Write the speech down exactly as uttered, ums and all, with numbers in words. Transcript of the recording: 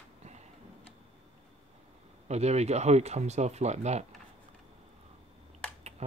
Oh, there we go. Oh, it comes off like that.